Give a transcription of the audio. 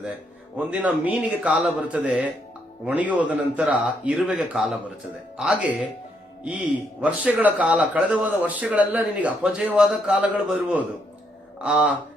ಒಂದಿನ ಮೀನಿಗೆ ಕಾಲ ಬರ್ತದೆ, ಒಣಗಿ ಹೋದ ನಂತರ ಇರುವೆಗೆ ಕಾಲ ಬರುತ್ತದೆ. ಹಾಗೆ ಈ ವರ್ಷಗಳ ಕಾಲ, ಕಳೆದು ಹೋದ ವರ್ಷಗಳೆಲ್ಲ ನಿನಗೆ ಅಪಜಯವಾದ ಕಾಲಗಳು ಬರ್ಬೋದು. ಆ.